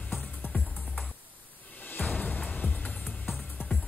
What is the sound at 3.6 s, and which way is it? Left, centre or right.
Music, left.